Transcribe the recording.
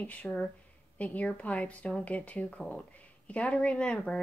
Make sure that your pipes don't get too cold. You got to remember,